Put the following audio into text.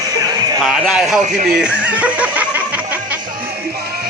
หาได้เท่าที่มี